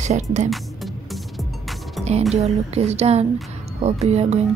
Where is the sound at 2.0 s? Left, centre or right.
Centre.